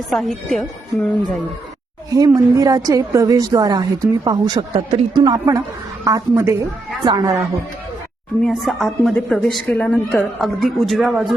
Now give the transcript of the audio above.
साहित्य मिळून जाईल. हे मंदिराचे प्रवेशद्वार आहे, तुम्ही पाहू शकता. तर इथून आपण आतमध्ये जाणार आहोत. तुम्ही असं आतमध्ये प्रवेश केल्यानंतर अगदी उजव्या बाजूला.